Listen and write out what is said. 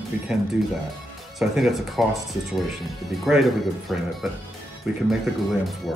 We can do that. So I think that's a cost situation. It'd be great if we could frame it, but we can make the gulams work.